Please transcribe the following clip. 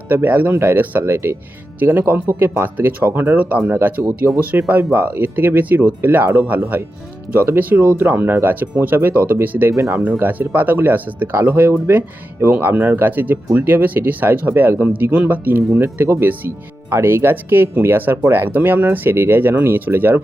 হবে একদম ডাইরেক্ট সানলাইটে, যেখানে কমপক্ষে 5 থেকে 6 ঘন্টা রোদ আপনার গাছে অতি অবশ্যই পাবে, বা এর থেকে বেশি রোদ পেলে আরও ভালো হয়। যত বেশি রৌদ্র আপনার গাছে পৌঁছাবে তত বেশি দেখবেন আপনার গাছের পাতাগুলি আস্তে আস্তে কালো হয়ে উঠবে এবং আপনার গাছের যে ফুলটি হবে সেটির সাইজ হবে একদম দ্বিগুণ বা তিন গুণের থেকেও বেশি। আর এই গাছকে কুঁড়ি আসার পর একদমই আপনার শেড এরিয়ায় যেন নিয়ে চলে যাওয়ার।